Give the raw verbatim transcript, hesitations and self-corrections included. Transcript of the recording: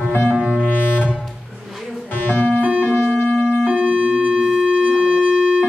Because the real thing.